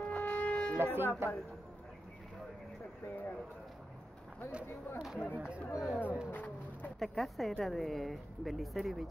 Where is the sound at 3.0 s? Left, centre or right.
Left.